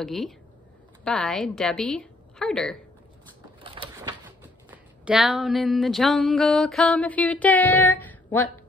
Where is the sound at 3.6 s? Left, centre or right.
Centre.